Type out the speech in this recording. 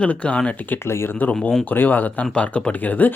ஆன டிக்கெட்டில் இருந்து ரொம்பவும் குறைவாகத்தான் பார்க்கப்படுகிறது.